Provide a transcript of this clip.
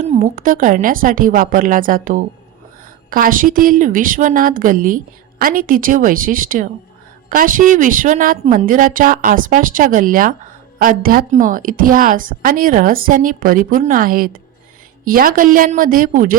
मुक्त करण्यासाठी वापरला जातो. काशीतील विश्वनाथ गल्ली आणि तिचे वैशिष्ट्य. काशी विश्वनाथ मंदिराच्या आसपासच्या गल्ल्या अध्यात्म, इतिहास आणि रहस्यांनी परिपूर्ण आहेत. या गल्ल्यांमध्ये पूजे.